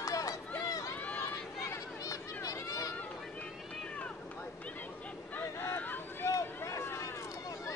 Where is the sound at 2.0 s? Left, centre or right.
Left.